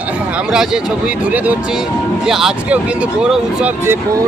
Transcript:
আমরা যে ছবি তুলে ধরছি যে আজকেও কিন্তু পৌর উৎসব, যে পৌর